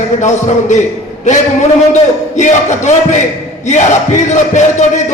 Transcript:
అవసరం ఉంది. రేపు మునుముందు ఈ యొక్క దోపిడీ, ఇవాళ ఫీజుల పేరుతోటి.